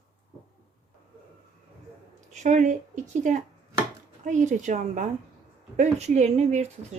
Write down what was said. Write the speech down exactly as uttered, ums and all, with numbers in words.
Şöyle iki de ayıracağım ben. Ölçülerini bir tutacağım.